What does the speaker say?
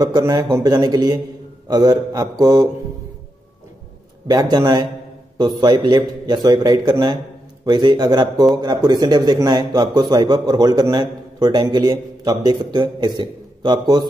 Up करना है home पे जाने के लिए। अगर आपको बैक जाना है तो स्वाइप लेफ्ट या स्वाइप राइट करना है। वैसे अगर आपको रिसेंट ऐप्स देखना है तो आपको स्वाइप अप और होल्ड करना है थोड़े टाइम के लिए, तो आप देख सकते हो ऐसे। तो आपको।